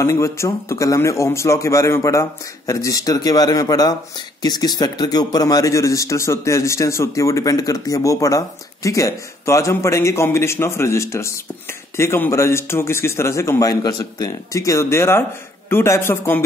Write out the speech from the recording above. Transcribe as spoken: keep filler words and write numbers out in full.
Morning बच्चों। तो कल हमने ओम्स लॉ के बारे में पढ़ा, रजिस्टर के बारे में पढ़ा, किस किस फैक्टर के ऊपर हमारे जो रजिस्टर्स होते हैं, रेजिस्टेंस होती है वो डिपेंड करती है, वो पढ़ा। ठीक है, तो आज हम पढ़ेंगे combination of registers. ठीक है, हम रजिस्टर को किस किस तरह से कंबाइन कर सकते हैं। ठीक है, तो there are two types of combination.